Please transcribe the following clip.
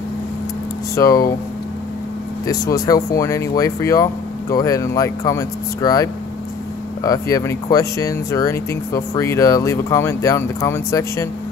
So this was helpful in any way for y'all. Go ahead and like, comment, subscribe. If you have any questions or anything, feel free to leave a comment down in the comment section.